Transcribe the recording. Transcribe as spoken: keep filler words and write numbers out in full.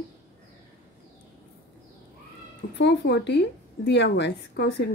Four forty दिया हुआ है।